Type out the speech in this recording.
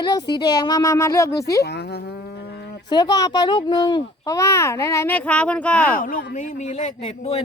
เลือกสีแดงมามามาเลือกดูสิ เสือก็เอาไปลูกหนึ่งเพราะว่าไหนๆแม่ค้าเพิ่นก็ อ้าวลูกนี้มีเลขเด็ดด้วย